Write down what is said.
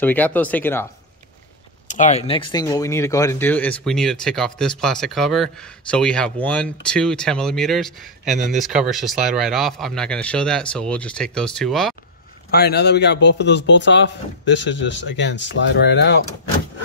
So we got those taken off. All right, next thing what we need to go ahead and do is we need to take off this plastic cover. So we have 1, 2 10 millimeters, and then this cover should slide right off. I'm not going to show that, so we'll just take those two off. All right, now that we got both of those bolts off, this should just, again, slide right out.